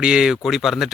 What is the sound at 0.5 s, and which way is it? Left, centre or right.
Speech, centre.